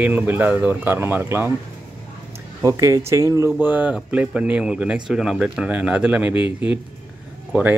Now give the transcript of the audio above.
Chain loop இல்லாதது ஒரு காரணமாக இருக்கலாம். ஓகே, செயின் லூப்பை அப்ளை பண்ணி உங்களுக்கு நெக்ஸ்ட் வீடியோ நான் அப்டேட் பண்ணுறேன். அதில் மேபி ஹீட் குறைய.